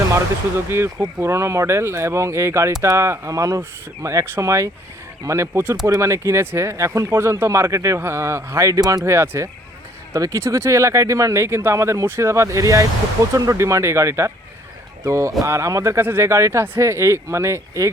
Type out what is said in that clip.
মারুতি সুজুকির খুব পুরনো মডেল এবং এই গাড়িটা মানুষ এক সময় মানে প্রচুর পরিমাণে কিনেছে। এখন পর্যন্ত মার্কেটে হাই ডিমান্ড হয়ে আছে। তবে কিছু কিছু এলাকায় ডিমান্ড নেই, কিন্তু আমাদের মুর্শিদাবাদ এরিয়ায় খুব প্রচণ্ড ডিমান্ড এই গাড়িটার। তো আর আমাদের কাছে যে গাড়িটা আছে এই।